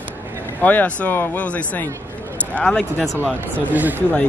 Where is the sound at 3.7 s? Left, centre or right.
Right.